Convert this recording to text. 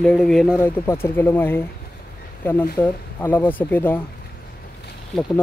आपल्याकडे VNR आहे तो पाचर कलम आहे. त्यानंतर अलाहाबाद सफेदा, लखनौ.